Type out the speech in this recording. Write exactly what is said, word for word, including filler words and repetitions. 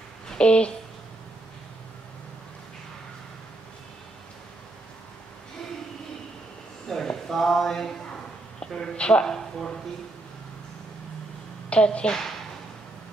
Is thirty-five, thirty, forty. Thirty.